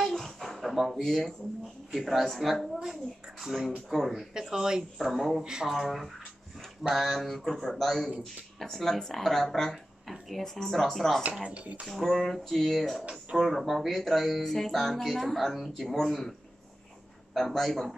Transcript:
របស់វាគេប្រើស្លឹកនិងគល់ ទៅក្រោយ ប្រមូលផលបានគ្រប់រដូវស្លឹកប្រើប្រាស់ស្រស់ស្រស់គល់ជាគល់របស់វាត្រូវបានគេចម្អិនជាមុនដើម្បីបំ